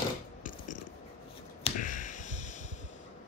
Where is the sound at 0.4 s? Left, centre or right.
Left.